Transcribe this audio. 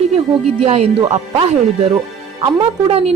ಹೋಗಿದ್ಯಾ ಎಂದು ಅಪ್ಪ ಹೇಳಿದರು. ಅಮ್ಮ ಕೂಡ.